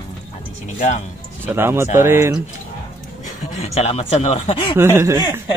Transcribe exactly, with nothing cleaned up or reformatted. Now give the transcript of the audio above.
Ating sinigang. Sinigang sa- Salamat pa rin. Salamat sa Nora.